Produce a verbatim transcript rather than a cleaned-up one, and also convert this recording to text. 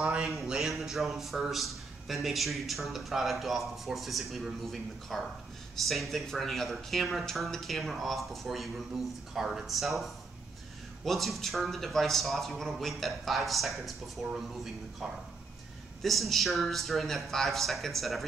Land the drone first, then make sure you turn the product off before physically removing the card. Same thing for any other camera, turn the camera off before you remove the card itself. Once you've turned the device off, you want to wait that five seconds before removing the card. This ensures during that five seconds that everything